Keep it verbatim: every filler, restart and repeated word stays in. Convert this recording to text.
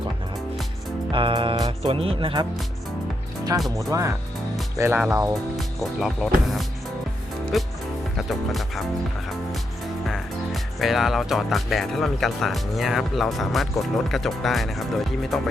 ก่อนนะครับ ตัวนี้นะครับ ถ้าสมมุติว่า เวลาเรากดล็อกรถนะครับ ปึ๊บกระจกก็จะพับนะครับ อ่าเวลาเราจอดตากแดดถ้าเรามีการสาดอย่างเงี้ยครับเราสามารถกดรถกระจกได้นะครับ โดยที่ไม่ต้องไป